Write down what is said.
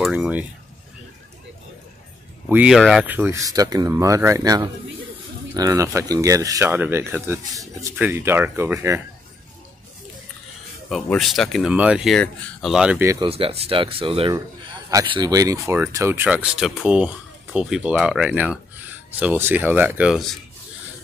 Accordingly. We are actually stuck in the mud right now. I don't know if I can get a shot of it because it's pretty dark over here. But we're stuck in the mud here. A lot of vehicles got stuck, so they're actually waiting for tow trucks to pull people out right now. So we'll see how that goes.